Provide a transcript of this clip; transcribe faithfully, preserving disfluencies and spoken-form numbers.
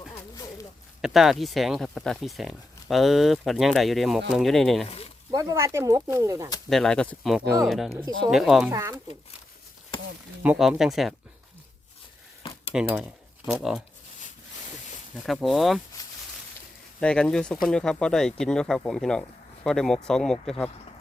กระต้าพี่แสงครับกระต้าพี่แสงเปิดก็ยังได้อยู่เด้หมกหนึ่งอยู่นี่นี่นะ บ่บ่ว่าแต่หมกหนึงเดี๋ยวนั้น ได้หลายก็หมกหนึ่งอยู่แล้วนะ ที่สอง เดี๋ยวออม สามพุ่น หมกออมจังแสบหน่อยๆหมกเอานะครับผม ได้กันอยู่สุกคนอยู่ครับพอได้กินอยู่ครับผมพี่น้องพอได้หมกสองหมกอยู่ครับ